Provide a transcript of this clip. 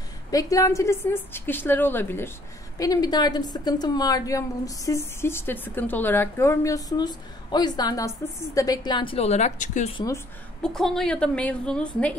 Beklentilisiniz çıkışları olabilir. Benim bir derdim, sıkıntım var diyor ama bunu siz hiç de sıkıntı olarak görmüyorsunuz. O yüzden de aslında siz de beklentili olarak çıkıyorsunuz. Bu konu ya da mevzunuz ne?